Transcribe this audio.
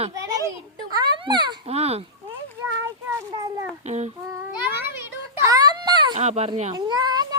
ആ. ആ. ആ, പറഞ്ഞോ.